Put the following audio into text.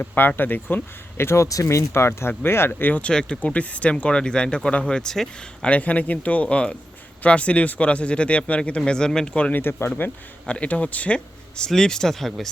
পাড়টা দেখুন, এটা হচ্ছে মেইন পার্ট থাকবে। আর এ হচ্ছে একটা কোটি সিস্টেম করা ডিজাইনটা করা হয়েছে। আর এখানে কিন্তু টার্সেল ইউজ করা আছে, যেটা দিয়ে আপনারা কিন্তু মেজারমেন্ট করে নিতে পারবেন। আর এটা হচ্ছে স্লিভসটা থাকবে।